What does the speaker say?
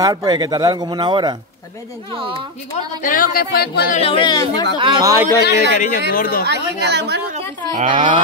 Pues, que tardaron como una hora. Creo que fue cuando la hora del almuerzo. Ay, qué cariño, gordo. Aquí en el almuerzo en la oficina. Ah.